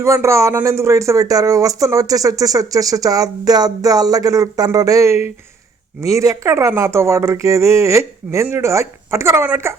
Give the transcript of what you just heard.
రా, నన్ను ఎందుకు రైడ్స్ పెట్టారు? వస్తున్నా, వచ్చేసి వచ్చేసి వచ్చేసి అద్దె అద్దె అల్లకెళ్ళి ఉరుకుతాను రే. మీరు ఎక్కడరా నాతో పాటు ఉరికేది? నేను చూడు, పట్టుకోరా పట్టుకో.